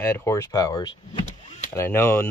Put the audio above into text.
Horsepowers. And I know